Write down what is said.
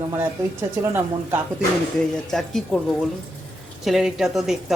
আমার এত ইচ্ছা ছিল না, মন কাকুতি মিনতি হয়ে যাচ্ছে। আর কি করবো বলুন, ছেলের এটা তো দেখতে।